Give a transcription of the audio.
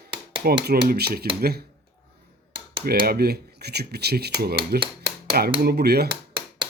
Kontrollü bir şekilde veya bir küçük bir çekiç olabilir. Yani bunu buraya.